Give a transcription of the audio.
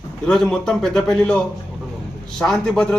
ఈరోజు మొత్తం పెద్దపల్లిలో శాంతి భద్రత.